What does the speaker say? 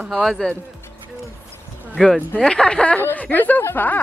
How was it? Good. You're so fast.